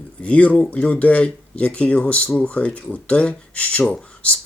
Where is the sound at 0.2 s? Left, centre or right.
Left.